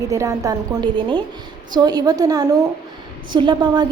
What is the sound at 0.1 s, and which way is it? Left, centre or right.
A woman's voice, centre.